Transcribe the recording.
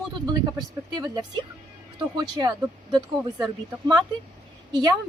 Тут велика перспектива для всіх, хто хоче додатковий заробіток мати. І я вам